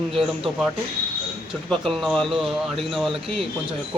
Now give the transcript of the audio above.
చేయడంతో పాటు చుట్టుపక్కల ఉన్న వాళ్ళు అడిగిన వాళ్ళకి కొంచెం ఎక్కువ.